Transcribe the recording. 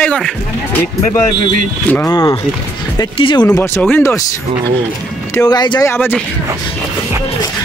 गर। Bye bye baby. यति चाहिँ हुनुपर्छ हो कि नि दोस्त? त्यो गाई चाहिँ अब चाहिँ।